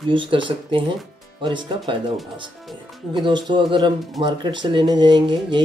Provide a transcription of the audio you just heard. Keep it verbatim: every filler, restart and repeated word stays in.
Use कर सकते हैं और इसका फ़ायदा उठा सकते हैं। क्योंकि दोस्तों अगर हम मार्केट से लेने जाएंगे यही।